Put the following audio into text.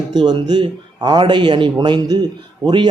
வந்து ஆடை அணி புனைந்து உரிய.